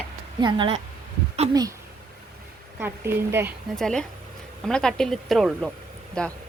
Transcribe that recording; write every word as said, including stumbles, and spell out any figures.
ഞങ്ങളെ അമ്മേ കട്ടിലിന്റെ എന്ന് വെച്ചാൽ നമ്മളെ കട്ടിൽ ഇത്രേ ഉള്ളൂ. ഇതാ.